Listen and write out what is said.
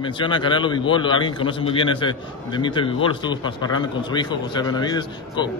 Menciona Canelo Bivol, alguien que conoce muy bien ese Dmitry Bivol, estuvo sparreando con su hijo José Benavidez.